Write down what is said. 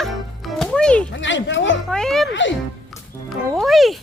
โอ้ย มันไงแม่โอ้ พ่อเอ็ม โอ้ย